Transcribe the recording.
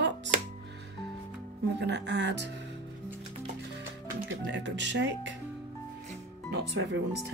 And we're going to add, I'm giving it a good shake, not to everyone's